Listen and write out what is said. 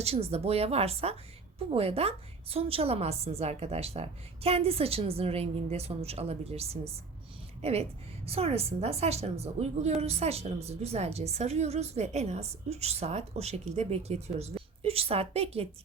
Saçınızda boya varsa bu boyadan sonuç alamazsınız arkadaşlar. Kendi saçınızın renginde sonuç alabilirsiniz. Evet, sonrasında saçlarımıza uyguluyoruz. Saçlarımızı güzelce sarıyoruz ve en az 3 saat o şekilde bekletiyoruz. 3 saat beklettik.